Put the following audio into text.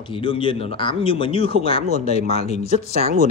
Thì đương nhiên là nó ám nhưng mà như không ám luôn. Đây, màn hình rất sáng luôn.